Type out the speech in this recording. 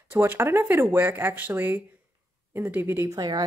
to watch. I don't know if it'll work actually in the DVD player.